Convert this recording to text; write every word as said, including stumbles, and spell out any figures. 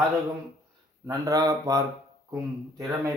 ஜாதகம் நன்றாக பார்க்கும் திறமை.